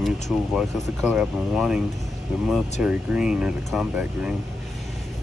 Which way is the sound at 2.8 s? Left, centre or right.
Centre.